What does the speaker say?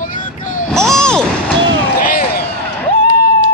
Oh!